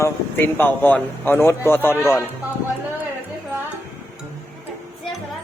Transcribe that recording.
เอาซินเป่าก่อน เอาโน้ตตัวซอนก่อน เป่าก่อนเลยเดี๋ยวเจ๊ฟ้า เสียสละ